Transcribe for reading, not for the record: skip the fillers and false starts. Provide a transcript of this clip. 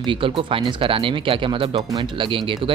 Vehicle को finance कराने में क्या क्या मतलब डॉक्यूमेंट लगेंगे। तो।